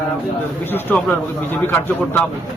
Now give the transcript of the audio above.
বিশিষ্ট আপনার বিজেপি কার্যকর্তা।